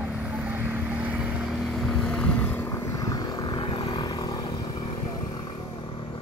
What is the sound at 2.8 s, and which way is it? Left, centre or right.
Vehicle, left.